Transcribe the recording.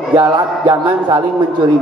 Jalan, jangan saling mencurigai.